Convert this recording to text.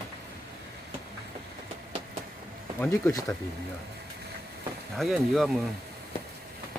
완전히 끝이다, 비냐. 하긴 이거 하면.